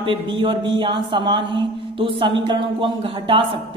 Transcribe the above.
पे b और b यहाँ समान है, तो उस समीकरणों को हम घटा सकते।